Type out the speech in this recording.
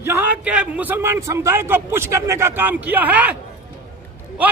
यहाँ के मुसलमान समुदाय को पुश करने का काम किया है। और।